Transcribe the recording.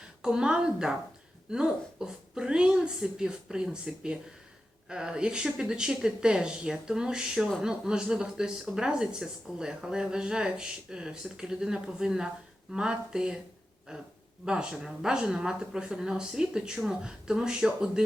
Команда, ну, в принципі, якщо підучити, теж є, тому що, ну, можливо, хтось образиться з колег, але я вважаю, що все-таки людина повинна мати, бажано мати профільну освіту. Чому? Тому що один